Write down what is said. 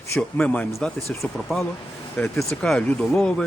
Що ми маємо здатися, все пропало, ТЦК людолови.